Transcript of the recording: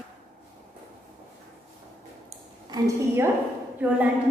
And here your lantern.